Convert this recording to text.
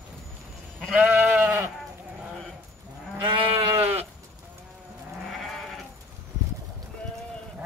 (no speech)